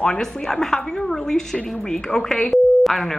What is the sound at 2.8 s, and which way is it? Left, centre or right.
Speech, centre.